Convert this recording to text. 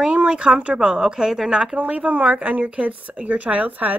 Extremely comfortable, okay? They're not going to leave a mark on your child's head.